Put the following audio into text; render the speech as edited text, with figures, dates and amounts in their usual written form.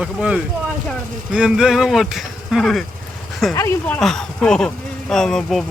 നീ എന്തിനാ ഇങ്ങനെ പോട്ടെ? ഇറങ്ങി പോടാ. ഓ, ആ, എന്നാ പോ.